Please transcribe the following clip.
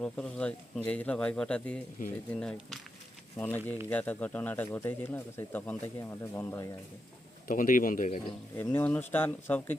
পূর্বপুরুষরা গিয়েছিল ভাইফোঁটা দিয়ে, সেই দিন ওই মনে যে ইয়াটা ঘটনাটা ঘটেছিল, সেই তখন থেকে আমাদের বন্ধ হয়ে গেছে। তখন থেকেই বন্ধ হয়ে গেছে। এমনি অনুষ্ঠান সব কিছু।